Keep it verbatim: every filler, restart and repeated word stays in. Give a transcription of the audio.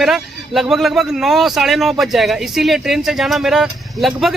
मेरा लगभग लगभग नौ साढ़े नौ बज जाएगा, इसीलिए ट्रेन से जाना मेरा लगभग।